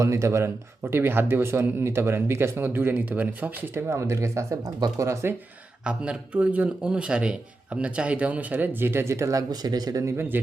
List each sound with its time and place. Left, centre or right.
0.0 s speech: right
0.8 s speech: right
3.8 s speech: right
4.6 s speech: right
5.0 s speech: right
5.8 s speech: centre; by 9.4 s right
9.5 s speech: right
10.1 s speech: right